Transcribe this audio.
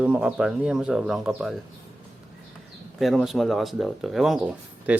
Makapal. Hindi naman sobrang kapal. Pero mas malakas daw to. Ewan ko. Test.